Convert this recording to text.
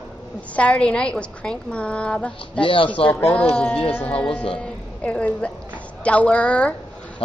Saturday night was Crank Mob. Yeah, I saw photos of, yeah, so how was that? It was stellar.